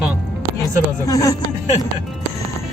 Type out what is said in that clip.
I said I was okay.